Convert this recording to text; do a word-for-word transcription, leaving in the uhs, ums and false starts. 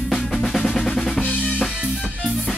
(no speech)